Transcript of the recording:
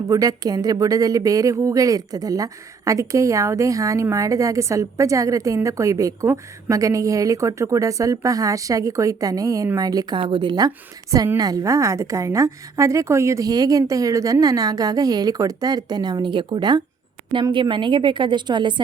ಬುಡಕ್ಕೆ, ಅಂದರೆ ಬುಡದಲ್ಲಿ ಬೇರೆ ಹೂಗಳಿರ್ತದಲ್ಲ, ಅದಕ್ಕೆ ಯಾವುದೇ ಹಾನಿ ಮಾಡದ ಹಾಗೆ ಸ್ವಲ್ಪ ಜಾಗ್ರತೆಯಿಂದ ಕೊಯ್ಯಬೇಕು. ಮಗನಿಗೆ ಹೇಳಿಕೊಟ್ರು ಕೂಡ ಸ್ವಲ್ಪ ಹಾರ್ಶಾಗಿ ಕೊಯ್ತಾನೆ, ಏನು ಮಾಡಲಿಕ್ಕಾಗೋದಿಲ್ಲ, ಸಣ್ಣ ಅಲ್ವಾ, ಆದ ಕಾರಣ. ಆದರೆ ಕೊಯ್ಯೋದು ಹೇಗೆ ಅಂತ ಹೇಳೋದನ್ನು ನಾನು ಆಗಾಗ ಹೇಳಿಕೊಡ್ತಾ ಇರ್ತೇನೆ ಅವನಿಗೆ ಕೂಡ. ನಮಗೆ ಮನೆಗೆ ಬೇಕಾದಷ್ಟು.